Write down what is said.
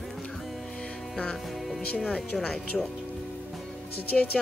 好，那我们现在就来做，直接将。